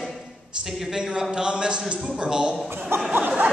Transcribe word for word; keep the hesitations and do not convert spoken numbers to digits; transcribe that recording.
Stick your finger up Tom Messner's pooper hole.